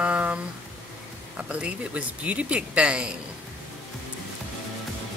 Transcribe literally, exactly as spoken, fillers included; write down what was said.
I believe it was Beauty Big Bang.